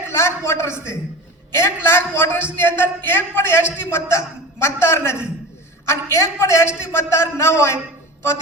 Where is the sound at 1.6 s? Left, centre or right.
Left.